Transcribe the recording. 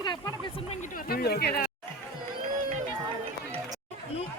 அப்பாட்ட பேசணும், இங்கிட்டு வரலாம்.